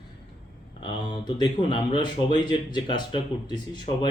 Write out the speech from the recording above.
তো দেখুন, আমরা সবাই যে যে কাজটা করতেছি, সবাই।